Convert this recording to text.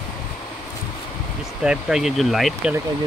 इस टाइप का ये जो लाइट कलर का जो